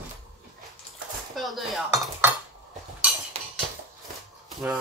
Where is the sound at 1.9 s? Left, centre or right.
Centre.